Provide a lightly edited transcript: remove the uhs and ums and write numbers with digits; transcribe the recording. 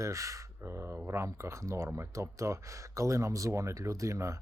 Теж в рамках норми. Тобто, коли нам дзвонить людина.